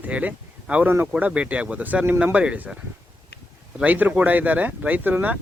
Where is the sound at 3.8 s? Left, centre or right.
Right.